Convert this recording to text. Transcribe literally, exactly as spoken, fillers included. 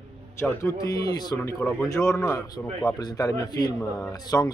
Ciao a tutti, sono Nicola Bongiorno, sono qua a presentare il mio film Songs.